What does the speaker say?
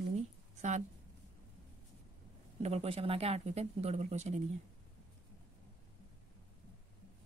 लूँगी। 7 double crochet बना के 8वें पे 2 डबल क्रोशिया लेनी है।